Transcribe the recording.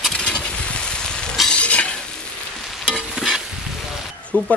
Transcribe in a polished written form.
Super.